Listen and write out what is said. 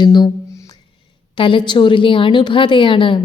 തലച്ചോറിലെ അണുബാധയാണ്.